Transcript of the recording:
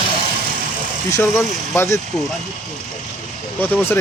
কিশোরগঞ্জ বাজিতপুর। কত বছর?